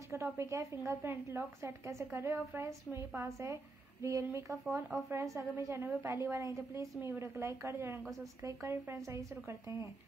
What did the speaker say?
आज का टॉपिक है fingerprint lock set कैसे करें। और फ्रेंड्स मेरे पास है Realme का फ़ोन। और फ्रेंड्स अगर मेरे चैनल पर पहली बार आए तो प्लीज़ मेरे वीडियो को लाइक करें, चैनल को सब्सक्राइब करें। फ्रेंड्स आइए शुरू करते हैं।